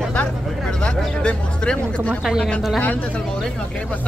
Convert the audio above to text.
¿Verdad? Demostremos cómo está llegando la gente.